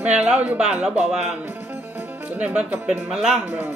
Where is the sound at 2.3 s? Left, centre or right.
Right.